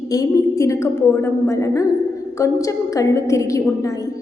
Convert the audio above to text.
ఏమీ తినకపోవడం వలన కొంచెం కళ్ళు తిరిగి ఉన్నాయి.